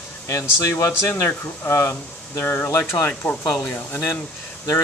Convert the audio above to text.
and see what's in their electronic portfolio. And then there